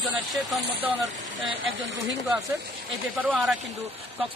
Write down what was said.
জন আইস্যে, তার মধ্যে অনর একজন রোহিঙ্গা আছে। এই ব্যাপারেও আঁরা কিন্তু।